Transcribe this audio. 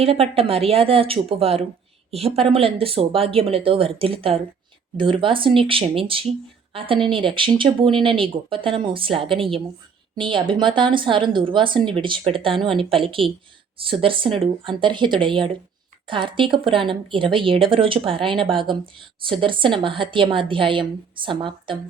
స్త్రీల పట్ల మర్యాద చూపువారు ఇహపరములందు సౌభాగ్యములతో వర్ధిల్లుతారు. దూర్వాసుని క్షమించి అతనిని రక్షించబూనిన నీ గొప్పతనము శ్లాఘనీయము. నీ అభిమతానుసారం దూర్వాసుని విడిచిపెడతాను అని పలికి సుదర్శనుడు అంతర్హితుడయ్యాడు. కార్తీక పురాణం 27వ రోజు పారాయణ భాగం సుదర్శన మహత్యమాధ్యాయం సమాప్తం.